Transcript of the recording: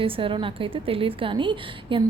చేశారో నాకైతే తెలియదు, కానీ.